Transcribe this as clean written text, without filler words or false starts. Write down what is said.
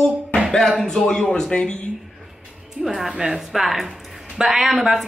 Bathroom's all yours, baby. You a hot mess. Bye. But I am about to